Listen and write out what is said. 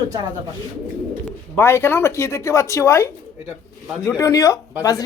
4500। ভাই, এখানে আমরা কি দেখতে পাচ্ছি ভাই? এটা লুটিনো।